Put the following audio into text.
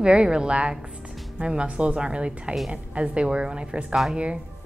Very relaxed. My muscles aren't really tight as they were when I first got here.